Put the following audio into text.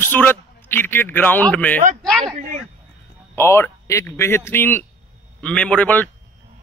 खूबसूरत cricket ground में और एक बेहतरीन मेमोरेबल।